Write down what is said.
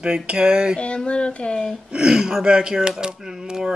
Big K. And Little K. We're back here with opening more.